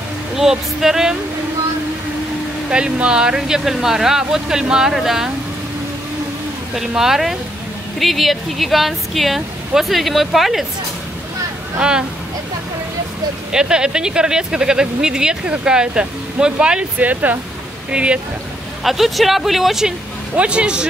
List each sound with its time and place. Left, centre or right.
0.4 s speech: centre
2.7 s speech: centre
7.0 s speech: centre
13.5 s speech: centre
18.9 s speech: centre
20.3 s speech: centre